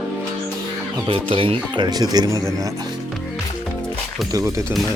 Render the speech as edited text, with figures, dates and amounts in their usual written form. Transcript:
അപ്പോൾ ഇത്രയും കഴിച്ച് തീരുമ്പോൾ തന്നെ കൊത്തി കൊത്തി തിന്ന്.